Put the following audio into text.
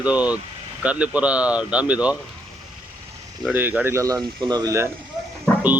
ಇದು ಕಗ್ಗಲಿಪುರ ಡ್ಯಾಮ್ ಇದು. ನೋಡಿ, ಗಾಡಿಗಳೆಲ್ಲ ನಿಂತ್ಕೊಂಡವ್ ಇಲ್ಲಿ ಫುಲ್.